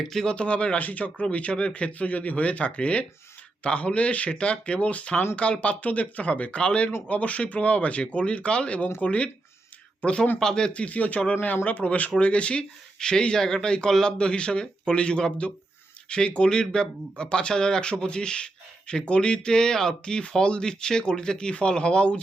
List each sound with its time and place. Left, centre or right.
0.1 s speech: centre
0.3 s speech: left
10.8 s speech: left